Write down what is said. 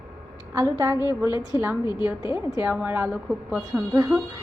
আলুটা আগে বলেছিলাম ভিডিওতে যে আমার আলু খুব পছন্দ।